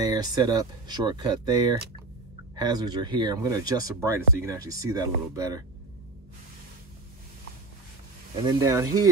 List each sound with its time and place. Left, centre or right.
0.0 s speech: centre
8.5 s speech: centre